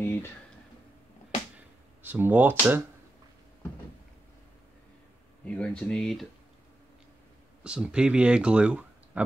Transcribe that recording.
Need some water. You're going to need some PVA glue.